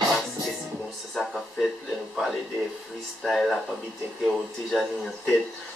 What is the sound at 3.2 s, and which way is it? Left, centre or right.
A man's voice, centre.